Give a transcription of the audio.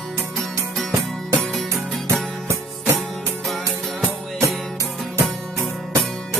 Still find a way.